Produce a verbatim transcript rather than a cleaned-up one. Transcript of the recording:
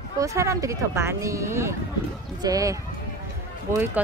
또 사람들이 더 많이 이제 모일 것.